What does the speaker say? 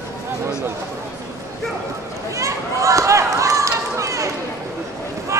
0-0.